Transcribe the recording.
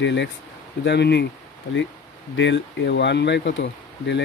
Del x যদি আমি নিই, তাহলে del A one by কত? ডেল।